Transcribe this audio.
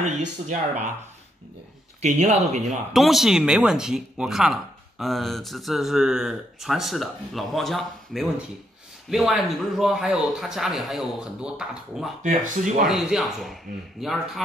21，4728，给你了都给你了。东西没问题，我看了，这是传世的老包浆，没问题。另外，你不是说还有他家里还有很多大头吗？对呀，十几我跟你这样说，你要是他。